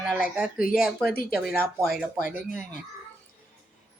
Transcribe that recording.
อะไรก็คือแยกเพื่อที่จะเวลาปล่อยเราปล่อยได้ง่ายไง